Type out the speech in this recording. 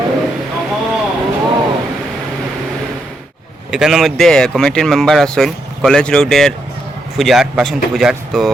এখানের মধ্যে কমিটির মেম্বার আছেন কলেজ রোডের পূজার, বাসন্তী পূজার। তো।